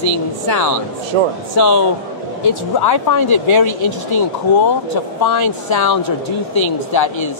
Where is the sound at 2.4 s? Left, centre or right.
Left.